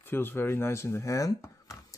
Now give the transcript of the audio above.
Feels very nice in the hand.